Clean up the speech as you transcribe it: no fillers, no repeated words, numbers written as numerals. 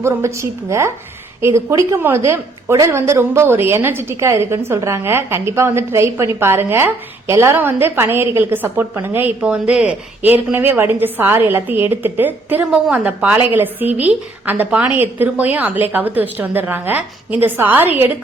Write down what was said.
ரொம்ப சீப்புங்க. இது குடிக்கும் பொழுது உடல் வந்து ரொம்ப ஒரு எனர்ஜெட்டிக்கா இருக்குன்னு சொல்றாங்க. கண்டிப்பா வந்து ட்ரை பண்ணி பாருங்க. எல்லாரும் வந்து பனையேறிகளுக்கு சப்போர்ட் பண்ணுங்க. இப்போ வந்து ஏற்கனவே வடிஞ்ச சாறு எல்லாத்தையும் எடுத்துட்டு திரும்பவும் அந்த பாலைகளை சீவி அந்த பானையை திரும்பவும் அதில் கவுத்து வச்சுட்டு வந்துடுறாங்க. இந்த சாறு எடுக்கும்.